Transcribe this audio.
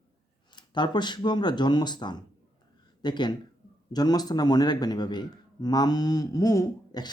তারপর শিখব আমরা জন্মস্থান। দেখেন, জন্মস্থানটা মনে রাখবেন এভাবে, মাম্মু।